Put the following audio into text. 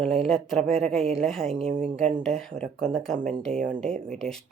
നിങ്ങളിൽ എത്ര പേരെ കയ്യിൽ ഹാങ്ങിങ് വിങ്ക ഉണ്ട്? അവരൊക്കെ ഒന്ന് കമൻറ്റ് ചെയ്യുകൊണ്ട്. വീഡിയോ.